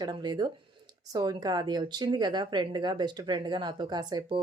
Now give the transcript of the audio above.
లేదు. సో ఇంకా అది వచ్చింది కదా ఫ్రెండ్గా, బెస్ట్ ఫ్రెండ్గా నాతో కాసేపు.